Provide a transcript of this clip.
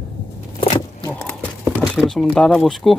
Oh, hasil sementara bosku.